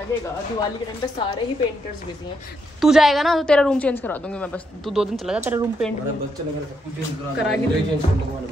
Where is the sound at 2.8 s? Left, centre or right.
Centre.